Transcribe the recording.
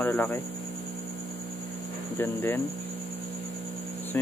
Malalaki. Diyan din. So,